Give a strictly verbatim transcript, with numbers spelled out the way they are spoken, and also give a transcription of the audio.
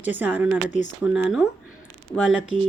వచ్చేసి ఆరున్నర తీసుకున్నాను వాళ్ళకి.